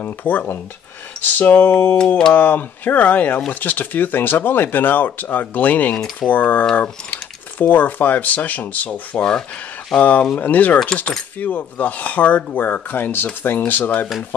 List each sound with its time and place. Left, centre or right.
0.0 s speech: left